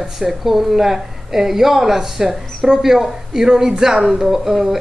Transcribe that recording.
Con Jonas, proprio ironizzando.